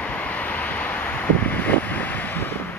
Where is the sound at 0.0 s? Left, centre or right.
Left.